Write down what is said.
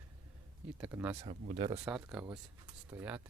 І так у нас буде розсадка ось стояти.